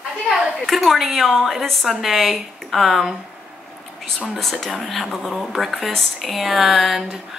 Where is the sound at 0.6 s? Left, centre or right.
Centre.